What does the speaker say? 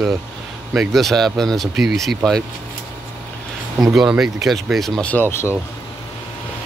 To make this happen and some PVC pipe. I'm going to make the catch basin myself, so.